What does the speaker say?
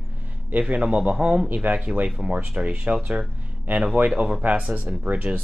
If you're in a mobile home, evacuate for more sturdy shelter and avoid overpasses and bridges.